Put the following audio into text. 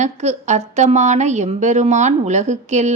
உனக்கு அர்த்தமான எம்பெருமான் உலகுக்கெல்லாம்.